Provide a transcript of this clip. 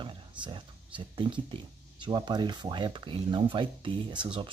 Certo? Você tem que ter. Se o aparelho for réplica, ele não vai ter essas opções.